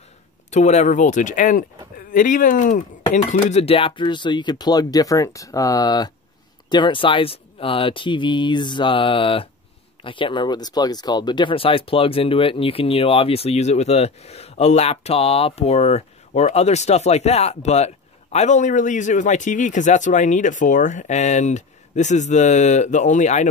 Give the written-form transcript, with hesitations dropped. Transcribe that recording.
to whatever voltage. And it even includes adapters so you could plug different size TVs. I can't remember what this plug is called, but different size plugs into it, and you can, you know, obviously use it with a laptop or other stuff like that. But I've only really used it with my TV because that's what I need it for, and this is the only item.